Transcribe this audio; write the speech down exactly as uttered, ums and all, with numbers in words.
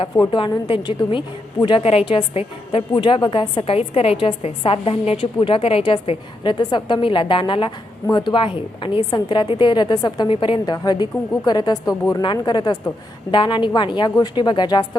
Photo आणून त्यांची तुम्ही पूजा करायची असते. तर पूजा बघा सकाळीच करायची असते. सात धान्याची पूजा करायची असते. रथसप्तमीला दानाला महत्त्व आहे आणि संक्रांती ते रथसप्तमीपर्यंत हळदी कुंकू करत असतो, बोरनाण करत असतो. दान आणि वाण या गोष्टी बघा जास्त.